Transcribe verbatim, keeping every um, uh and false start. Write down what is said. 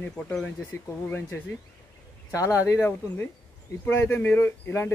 పొట్టలు పెంచేసి కొవ్వు పెంచేసి చాలా అది ఇది అవుతుంది. ఇప్పుడైతే మీరు ఇలాంటి.